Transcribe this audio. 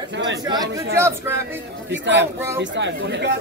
Good job, Scrappy. He's tired. He's tired. Go ahead.